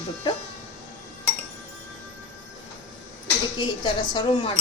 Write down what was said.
ಬಿಟ್ಟು ಇದಕ್ಕೆ ಈ ಥರ ಸರ್ವ್ ಮಾಡಿ.